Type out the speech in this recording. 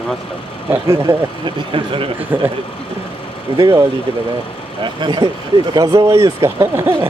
ました。腕が悪いけどね。画像はいいですか？